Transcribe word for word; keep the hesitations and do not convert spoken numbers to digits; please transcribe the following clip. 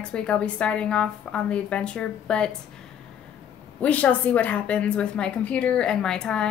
Next week I'll be starting off on the adventure, but we shall see what happens with my computer and my time.